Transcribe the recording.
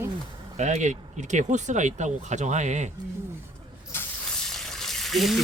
만약에 이렇게 호스가 있다고 가정하에 이렇게.